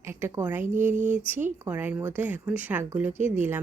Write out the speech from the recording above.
একটা কড়াই নিয়ে নিয়েছি, কড়াইয়ের মধ্যে এখন শাকগুলোকে দিলাম।